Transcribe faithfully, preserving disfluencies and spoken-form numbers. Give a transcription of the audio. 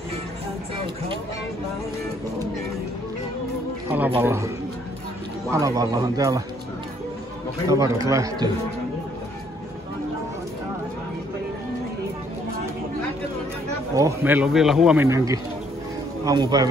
Halavalla, halavallahan täällä tavarat lähtee. Oh, meillä on vielä huominenkin aamupäivä.